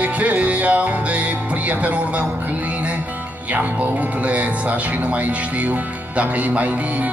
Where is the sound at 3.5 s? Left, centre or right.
Right.